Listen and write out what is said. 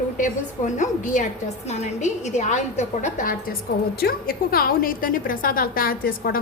2 table spoon ఘీ add చేస్తున్నానండి. ఇది ఆయిల్తో కూడా తయారు చేసుకోవచ్చు. ఎక్కువగా ఆవు నెయ్యితోనే ప్రసాదాలు తయారు చేసుకోవడం.